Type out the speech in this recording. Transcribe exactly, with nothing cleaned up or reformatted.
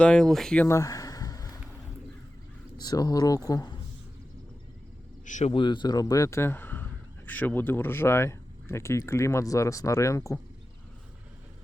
Лохина цього року. Що будете робити, якщо буде врожай, який клімат зараз на ринку.